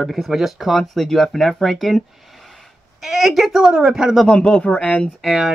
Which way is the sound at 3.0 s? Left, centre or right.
Centre.